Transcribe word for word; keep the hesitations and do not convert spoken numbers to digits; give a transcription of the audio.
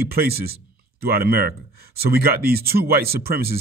Places throughout America. So we got these two white supremacists.